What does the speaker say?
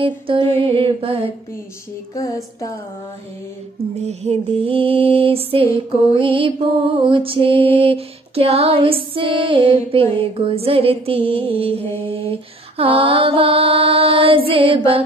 तुर्बत भी शिकस्ता है। मेहंदी से कोई पूछे क्या उससे पे गुजरती है आवाज़।